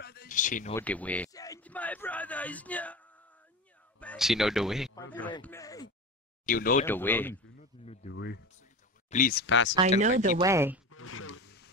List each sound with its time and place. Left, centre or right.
0.0 s a sound: left
0.7 s a sound: centre
4.0 s speech: centre
4.9 s speech: centre
6.4 s speech: left
6.9 s speech: centre
7.8 s speech: left
8.1 s speech: left
9.9 s speech: right
10.4 s speech: centre
10.9 s a sound: left